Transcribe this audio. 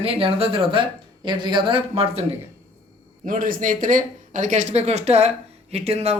ನೆನೆದಿರೋದು ಏನ್ರಿ, ಈಗ ಅದನ್ನು ಮಾಡ್ತೀನಿ ಈಗ. ನೋಡಿರಿ ಸ್ನೇಹಿತರೆ, ಅದಕ್ಕೆ ಎಷ್ಟು ಬೇಕೋ ಅಷ್ಟು ಹಿಟ್ಟಿನ.